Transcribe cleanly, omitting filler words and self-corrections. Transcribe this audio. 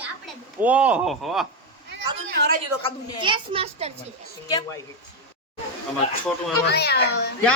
ઓહો હો. Chess master છે. અમાર છોટું એમાં. ક્યાં?